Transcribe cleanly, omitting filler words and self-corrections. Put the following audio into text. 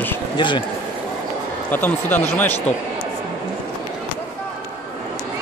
Держи. Потом сюда нажимаешь стоп.